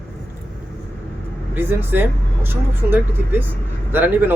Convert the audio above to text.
Design same, অসম্ভব সুন্দর একটি থ্রি পিস। যারা নেবেন।